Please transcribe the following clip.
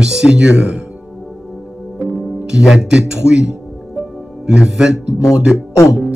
Seigneur qui a détruit les vêtements de honte.